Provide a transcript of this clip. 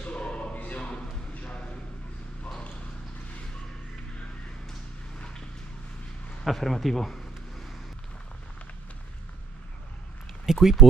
Affermativo. E qui poi